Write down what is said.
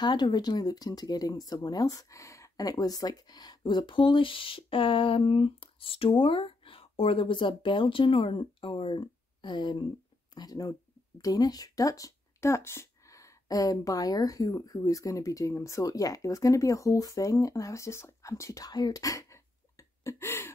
Had originally looked into getting someone else, and it was like there was a Polish store, or there was a Belgian or I don't know, Danish, Dutch buyer who was going to be doing them. So yeah, it was going to be a whole thing, and I was just like, I'm too tired.